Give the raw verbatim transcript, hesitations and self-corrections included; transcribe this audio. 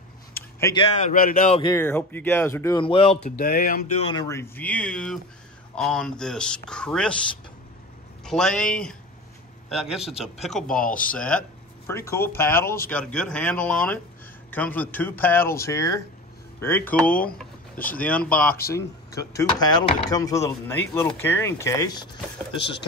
Hey guys, Ratty Dog here. Hope you guys are doing well today. I'm doing a review on this Crisp Play. I guess it's a pickleball set. Pretty cool paddles, got a good handle on it. Comes with two paddles here. Very cool. This is the unboxing. Two paddles. It comes with a neat little carrying case. This is